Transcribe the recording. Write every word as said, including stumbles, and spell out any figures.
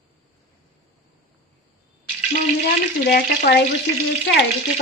বন্ধুরা, আমি চুলায় একটা কড়াই বসিয়ে দিয়েছি, আর এদিকে।